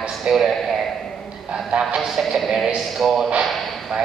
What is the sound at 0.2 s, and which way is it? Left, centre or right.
Speech, centre.